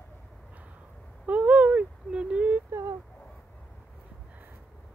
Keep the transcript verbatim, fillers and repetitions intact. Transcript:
Ay, nanita.